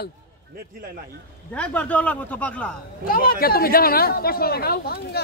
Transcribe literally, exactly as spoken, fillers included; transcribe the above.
একবার দেওয়া লাগবে তো পাগলা। কে তুমি দেখো না, চশমা লাগাও।